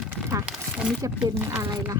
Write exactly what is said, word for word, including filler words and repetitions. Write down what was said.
ค่ะ อันนี้จะเป็นอะไรล่ะ